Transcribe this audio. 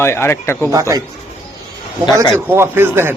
ভাই আরেকটা কবুতর। ডাকাইত। খোপা দেখছেন, খোপা ফেস দেখেন।